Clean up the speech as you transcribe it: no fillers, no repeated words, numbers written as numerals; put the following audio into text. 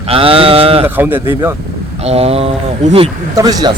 아, 가운데 넣으면 아, 오늘 떨어지지 않습니다.